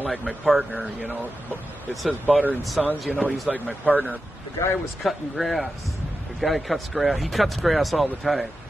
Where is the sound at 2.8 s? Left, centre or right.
Centre.